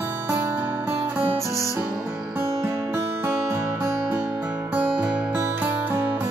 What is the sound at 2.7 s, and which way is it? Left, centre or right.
Music, right.